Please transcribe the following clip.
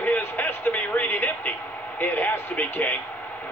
His has to be reading empty. It has to be, King.